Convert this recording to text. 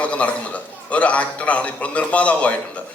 നടക്കുന്നുണ്ട്. ഒരു ആക്ടറാണ്, ഇപ്പോൾ നിർമ്മാതാവുമായിട്ടുണ്ട്.